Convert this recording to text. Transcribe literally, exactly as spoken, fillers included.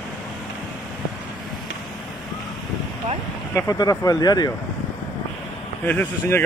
¿Cuál? Está el fotógrafo del diario. Es ese señor que